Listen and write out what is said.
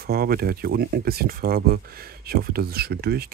Farbe, der hat hier unten ein bisschen Farbe. Ich hoffe, dass es schön durchgeht.